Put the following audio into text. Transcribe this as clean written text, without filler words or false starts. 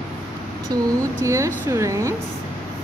To dear students.